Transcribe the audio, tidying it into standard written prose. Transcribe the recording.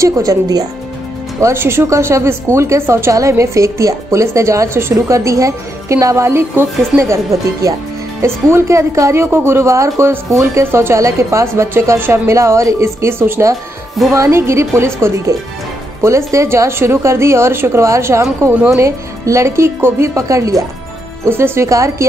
को जन्म दिया और शिशु का शव स्कूल के शौचालय में फेंक दिया। पुलिस ने जांच शुरू कर दी है कि नाबालिग को किसने गर्भवती किया। स्कूल के अधिकारियों को गुरुवार को स्कूल के शौचालय के पास बच्चे का शव मिला और इसकी सूचना भुवनगिरी पुलिस को दी गई। पुलिस ने जांच शुरू कर दी और शुक्रवार शाम को उन्होंने लड़की को भी पकड़ लिया। उसने स्वीकार किया।